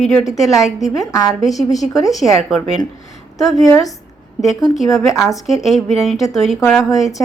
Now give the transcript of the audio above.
ভিডিওটিতে লাইক দিবেন আর বেশি বেশি করে শেয়ার করবেন। তো ভিউয়ার্স, দেখুন কিভাবে আজকের এই বিরিয়ানিটা তৈরি করা হয়েছে।